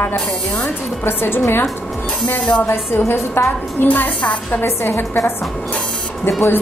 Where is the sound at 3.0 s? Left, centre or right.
Left.